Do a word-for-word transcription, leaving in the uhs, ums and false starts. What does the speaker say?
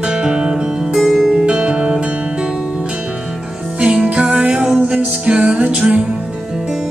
I think I owe this girl a drink.